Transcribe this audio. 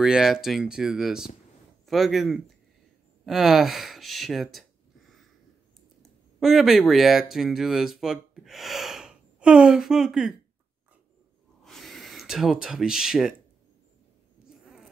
Reacting to this fucking shit. We're gonna be reacting to this fucking Teletubby shit.